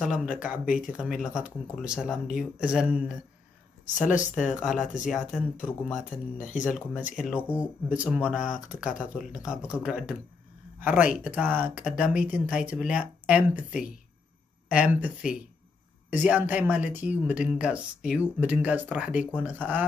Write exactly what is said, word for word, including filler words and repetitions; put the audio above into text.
ሰላም ደቂ ዓበይቲ፣ ከመይ ኣለኻትኩም? ኩሉ ሰላም ድዩ? እዘን ሰለስተ ቃላት እዚኣተን ትርጉማተን ሒዘልኩም መፂአ ኣለኹ። ብፅሞና ክትከታተሉኒ ከዓ ብክብሪ ዕድም። ሕራይ፣ እታ ቀዳመይቲ እንታይ ትብል እያ? Empathy። Empathy እዚኣ እንታይ ማለት እዩ? ምድንጋፅ እዩ። ምድንጋፅ ጥራሕ ደይኮነ ከዓ።